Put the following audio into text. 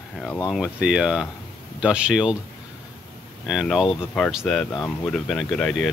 Along with the dust shield and all of the parts that would have been a good idea.